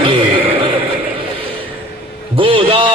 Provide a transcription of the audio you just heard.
Goda.